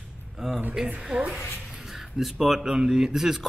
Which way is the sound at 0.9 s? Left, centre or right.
Right.